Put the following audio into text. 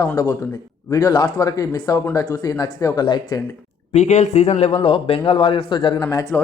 ఉండబోతుంది. Video last వరకు miss అవ్వకుండా చూసి నచ్చితే ఒక లైక్ చేయండి. పీకేఎల్ సీజన్ 11లో బెంగాల్ వారియర్స్తో జరిగిన మ్యాచ్లో